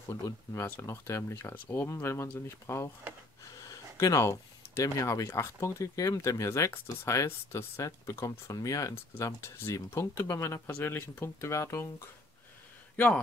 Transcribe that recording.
Und unten wäre es ja noch dämlicher als oben, wenn man sie nicht braucht. Genau. Dem hier habe ich 8 Punkte gegeben, dem hier 6. Das heißt, das Set bekommt von mir insgesamt 7 Punkte bei meiner persönlichen Punktewertung. Ja,